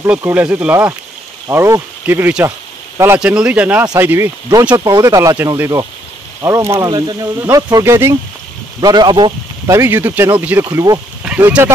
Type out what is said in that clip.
Upload kuribole ase etu la. Aro KB Richa, taila channel te jaina sai dibi. Drone shot pabo de taila channel te to. Aro mala, not forgetting brother Abo, tai bi YouTube channel piche te khulibo. To icha.